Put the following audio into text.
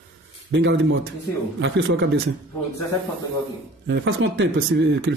Bengala de moto. Enfiou. Aqui sua cabeça. Foi 17 pontos igual aqui. É, faz quanto tempo que ele